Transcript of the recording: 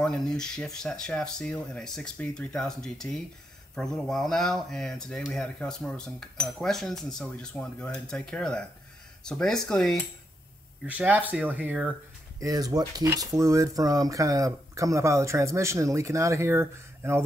A new Shift shaft seal in a 6-speed 3000 GT for a little while now, and today we had a customer with some questions, and so we just wanted to go ahead and take care of that. So basically, your shaft seal here is what keeps fluid from kind of coming up out of the transmission and leaking out of here, and all.